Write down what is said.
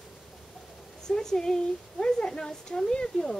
Sooty, where's that nice tummy of yours?